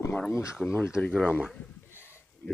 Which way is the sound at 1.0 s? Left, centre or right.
Left.